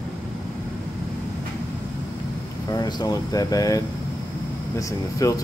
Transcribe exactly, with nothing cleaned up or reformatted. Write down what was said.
Furnace don't look that bad. Missing the filter.